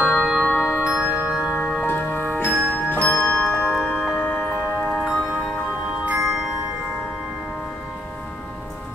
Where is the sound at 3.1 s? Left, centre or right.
Centre.